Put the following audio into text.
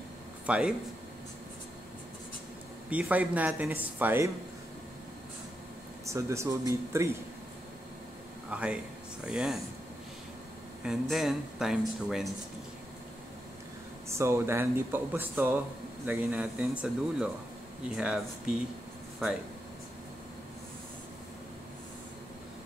5. P5 natin is 5. So, this will be 3. Okay, so yan. And then, times 20. So, dahil hindi pa ubos to, lagay natin sa dulo. You have P5.